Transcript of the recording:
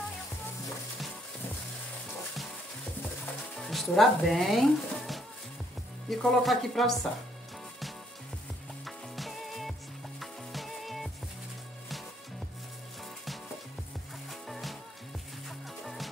Misturar bem e colocar aqui para assar.